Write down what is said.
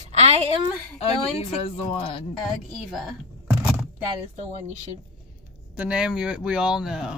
I am going to... Ugg Eva's the one. Ugg Eva. That is the one you should... The name we all know.